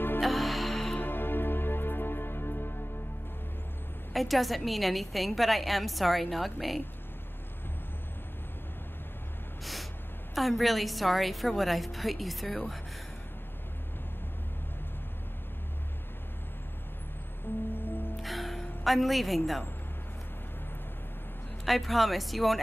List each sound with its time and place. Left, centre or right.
0.2 s music: centre
1.0 s music: left
4.1 s a woman's voice: centre
10.3 s a woman's voice: centre
17.7 s music: left
18.2 s music: centre
21.6 s a woman's voice: centre